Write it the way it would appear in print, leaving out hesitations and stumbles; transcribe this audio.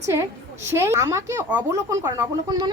সেই আমাকে অবলোকন করেন। অবলোকন মানে